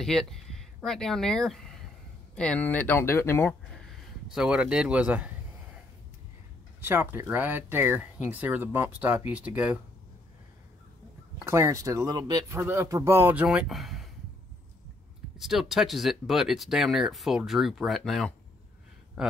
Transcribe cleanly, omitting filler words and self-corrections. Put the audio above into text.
Hit right down there, and it don't do it anymore. So what I did was I chopped it right there. You can see where the bump stop used to go. Clearanced it a little bit for the upper ball joint. It still touches it, but it's damn near at full droop right now.